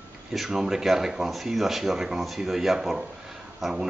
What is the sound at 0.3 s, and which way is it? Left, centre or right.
Speech, centre.